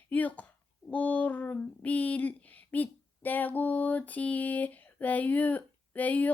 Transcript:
Yukfur bittaguti ve.